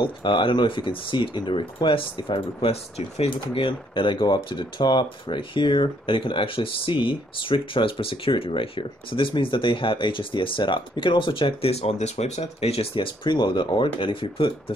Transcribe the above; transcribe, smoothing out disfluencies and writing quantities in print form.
I don't know if you can see it in the request. If I request to Facebook again, and I go up to the top right here, and you can actually see strict transport security right here. So this means that they have HSTS set up. You can also check this on this website, hstspreload.org, and if you put the